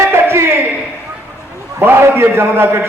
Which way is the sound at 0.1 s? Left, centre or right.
Right.